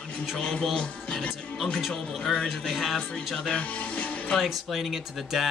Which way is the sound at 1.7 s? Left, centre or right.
Centre.